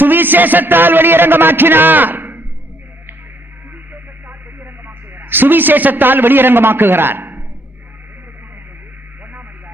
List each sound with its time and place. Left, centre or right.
0.0 s a man's voice: right
4.3 s radio: right